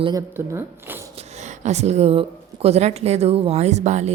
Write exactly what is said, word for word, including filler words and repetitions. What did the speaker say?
చెప్తున్నా, అసలు కుదరట్లేదు, వాయిస్ బాగాలేదు.